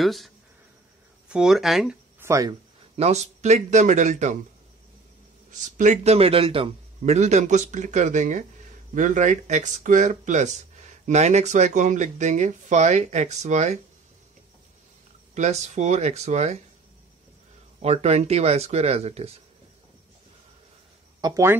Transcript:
4 and 5. Now split the middle term. Split the middle term. Middle term को split कर देंगे. We will write x square plus 9xy को हम लिख देंगे 5xy plus 4xy और 20y square as it is. A point.